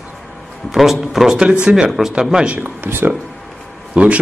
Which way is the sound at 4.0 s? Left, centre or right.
Right.